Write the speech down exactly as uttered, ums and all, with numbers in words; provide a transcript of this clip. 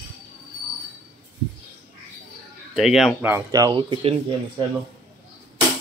Chạy ra một đoạn cho quý cô chú anh chị em mình xem luôn.